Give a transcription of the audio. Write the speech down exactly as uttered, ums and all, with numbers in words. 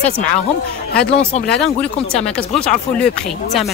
معاهم هاد l'ensemble هذا. نقول لكم الثمن، كتبغيو تعرفوا le prix، الثمن.